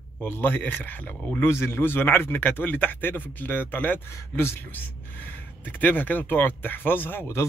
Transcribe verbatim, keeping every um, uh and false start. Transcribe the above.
والله آخر حلاوة. ولوز اللوز، وأنا عارف انك هتقول لي تحت هنا في التعليقات لوز اللوز، تكتبها كده وتقعد تحفظها وتفضل.